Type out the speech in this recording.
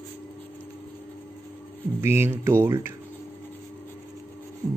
Being told.